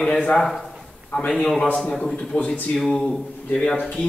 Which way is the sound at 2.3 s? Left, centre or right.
Left.